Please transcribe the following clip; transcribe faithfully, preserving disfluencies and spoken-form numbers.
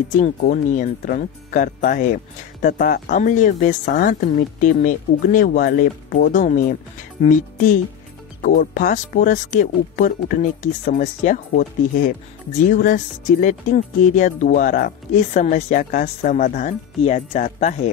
Leaching को नियंत्रण करता है तथा अम्लीय व शांत मिट्टी में उगने वाले पौधों में मिट्टी और फास्फोरस के ऊपर उठने की समस्या होती है। जीवरस चिलेटिंग क्रिया द्वारा इस समस्या का समाधान किया जाता है।